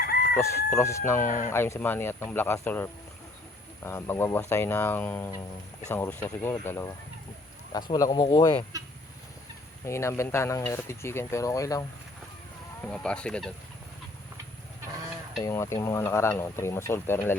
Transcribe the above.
Crosses ng IMC Money at ng Black Australorp. Magbabawas tayo ng isang rooster siguro, dalawa. Kaso walang kumukuha eh. May inambenta ng heritage chicken pero okay lang. Mga pa sila doon. Ito yung ating mga nakaraan, no? 3 months old pero.